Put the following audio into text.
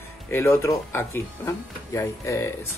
El otro aquí, ¿eh? Y ahí, eso.